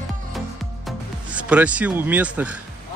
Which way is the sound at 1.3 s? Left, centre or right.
Centre.